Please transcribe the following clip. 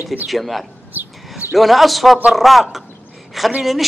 الجمال. لونه أصفر براق يخلينا.